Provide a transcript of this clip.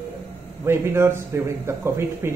Webinars during the COVID period.